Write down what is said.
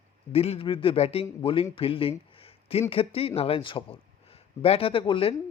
দিল্লির বিরুদ্ধে batting, bowling, fielding তিন ক্ষেত্রেই নারায়ণ সফল। ব্যাট হাতে করলেন।